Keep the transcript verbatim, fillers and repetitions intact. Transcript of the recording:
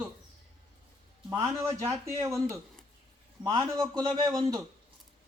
ಮಾನವ ಜಾತಿಯೇ ಒಂದು, ಮಾನವ ಕುಲವೇ ಒಂದು.